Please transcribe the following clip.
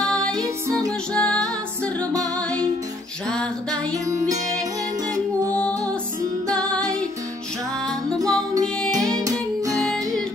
Айтсам жасырмай, жағдайым менің осындай, жаным ау менің.